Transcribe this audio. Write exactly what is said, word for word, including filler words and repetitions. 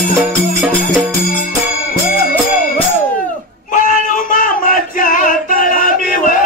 बाळू मामाच्या तळाबीवर.